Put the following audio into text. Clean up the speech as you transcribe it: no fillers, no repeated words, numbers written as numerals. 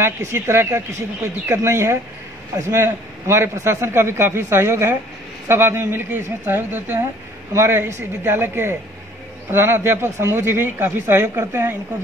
यहाँ किसी तरह का किसी को कोई दिक्कत नहीं है। इसमें हमारे प्रशासन का भी काफ़ी सहयोग है, सब आदमी मिलकर इसमें सहयोग देते हैं। हमारे इस विद्यालय के प्रधानाध्यापक शंभू जी भी काफ़ी सहयोग करते हैं, इनको।